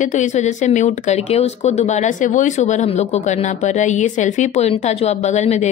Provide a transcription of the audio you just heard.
तो इस वजह से म्यूट करके उसको दोबारा से वॉइस ओवर हम लोग को करना पड़ रहा है। ये सेल्फी पॉइंट था जो आप बगल में देख।